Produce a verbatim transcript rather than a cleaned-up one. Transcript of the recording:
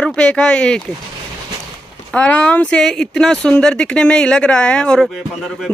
रुपए का एक, आराम से इतना सुंदर दिखने में ही लग रहा है। और पंद्रह रुपए।